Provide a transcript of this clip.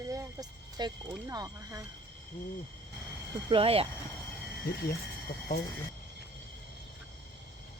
Có cũ nọ ha. Rồi ạ. Ít có.